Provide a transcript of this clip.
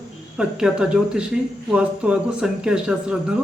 ಪ್ರಖ್ಯಾತ ಜ್ಯೋತಿಷಿ, ವಾಸ್ತು ಹಾಗೂ ಸಂಖ್ಯಾಶಾಸ್ತ್ರಜ್ಞರು.